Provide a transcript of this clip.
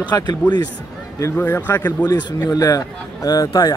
يلقاك البوليس فهمني ولا طايح.